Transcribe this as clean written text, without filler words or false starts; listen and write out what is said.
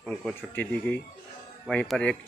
उनको छुट्टी दी गई। वहीं पर एक।